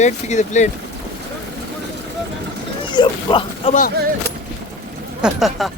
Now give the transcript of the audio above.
Plate ಸಿಕ್ಕಿದೆ, plate. ಅಬ್ಬಾ.